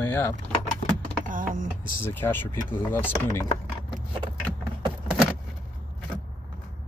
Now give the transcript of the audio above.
Way up. This is a cache for people who love spooning.